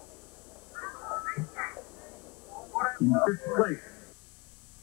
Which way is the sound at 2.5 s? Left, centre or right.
Centre.